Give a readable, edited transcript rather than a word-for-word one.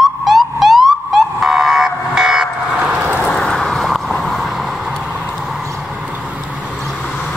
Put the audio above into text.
(no speech)